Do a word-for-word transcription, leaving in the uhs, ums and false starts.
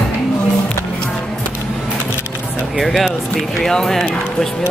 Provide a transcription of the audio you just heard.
So here goes, B three all in. Wish me